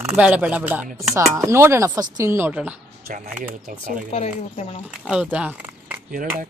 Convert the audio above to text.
ಬೇಡ ಬೇಡ ಬೇಡ, ನೋಡೋಣ, ಫಸ್ಟ್ ತಿಂದು ನೋಡೋಣ. ಚೆನ್ನಾಗೇ ಇರುತ್ತೆ. ಸೂಪರ್ ಆಗಿರುತ್ತೆ ಮೇಡಮ್. ಹೌದಾ? ಎರಡು.